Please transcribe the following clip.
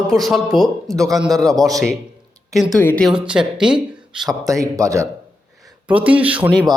অল্প স্বল্প দোকানদাররা বসে, কিন্তু এটি হচ্ছে একটি সাপ্তাহিক বাজার। প্রতি শনিবার।